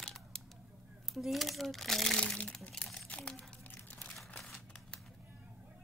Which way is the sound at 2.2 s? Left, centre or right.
Centre.